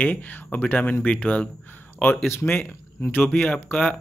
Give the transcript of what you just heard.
A और vitamin B12। और इसमें जो भी आपका